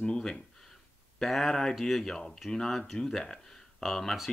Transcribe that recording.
Moving. Bad idea, y'all. Do not do that. I've seen